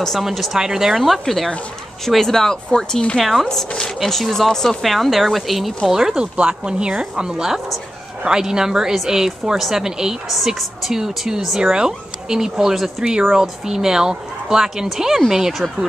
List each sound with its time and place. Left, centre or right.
0.5 s a woman's voice: centre
0.9 s speech: centre
3.2 s speech: centre
3.4 s speech: centre
4.0 s speech: centre
5.9 s a woman's voice: centre
6.1 s a woman's voice: right; by 15.9 s centre